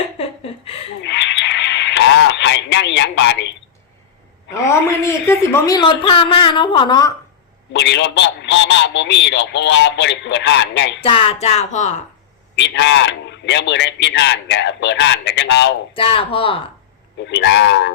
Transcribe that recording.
ให้ยังอีหยังบาดนี่ อ๋อ มื้อนี้คือสิบ่มีรถพามาเนาะพ่อเนาะ มื้อนี้รถบ่พามาบ่มีดอก เพราะว่าบ่ได้เปิดฮ้านไง จ้า จ้าพ่อ ปิดฮ้าน เดี๋ยวมื้อใดปิดฮ้านก็เปิดฮ้านก็จั่งเอา จ้าพ่อ จังซี้นะ